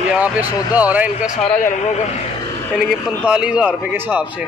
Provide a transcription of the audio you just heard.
यहाँ पे सौदा हो रहा है इनका सारा जानवरों का, यानी कि 45,000 रुपये के हिसाब से।